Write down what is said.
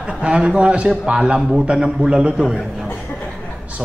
Sabi ko nga kasi, palambutan ng bulalo to eh.